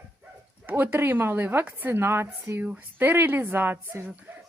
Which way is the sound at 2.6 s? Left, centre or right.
Right.